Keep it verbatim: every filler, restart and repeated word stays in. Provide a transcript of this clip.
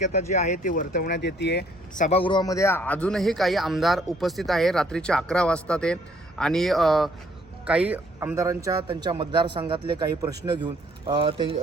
शक्यता जी आहे ती वर्तवण्यात येते. सभागृहामध्ये अजूनही काही आमदार उपस्थित आहे रात्रीचे अकरा वाजता ते आणि अ, काही आमदारांच्या त्यांच्या मतदारसंघातले काही प्रश्न घेऊन अ, ते.